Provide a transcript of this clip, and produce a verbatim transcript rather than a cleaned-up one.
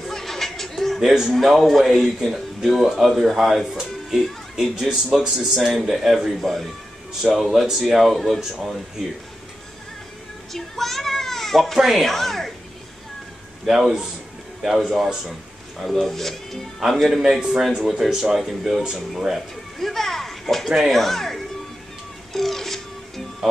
There's no way you can do a other hive. It, it just looks the same to everybody. So let's see how it looks on here. Wha-bam! That was, that was awesome. I love that. I'm gonna make friends with her so I can build some rep. Wha-bam!